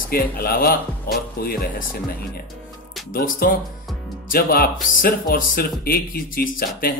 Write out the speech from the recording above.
इसके अलावा और कोई रहस्य नहीं है। दोस्तों, जब आप सिर्फ और सिर्फ एक ही चीज चाहते हैं।